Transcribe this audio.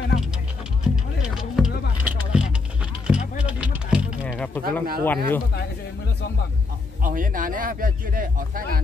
เนี่ยครับ เพิ่นกำลังกวนอยู่ เอาให้หนาเนี่ย พี่ชื่อได้ เอาใส่หนา